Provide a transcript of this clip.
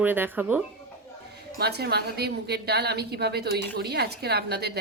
করে দেখাবো। মাছের মাথা দিয়ে মুগের ডাল আমি কিভাবে তৈরি করি আজকের আপনাদের।